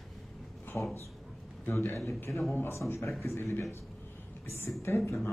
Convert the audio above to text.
خالص، يقعد يقلب كده وهو أصلا مش مركز إيه اللي بيحصل. الستات لما.